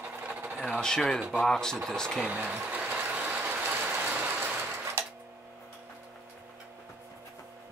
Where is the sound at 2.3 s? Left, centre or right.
Centre.